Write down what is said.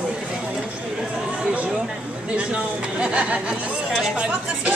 Déjà. Déjà.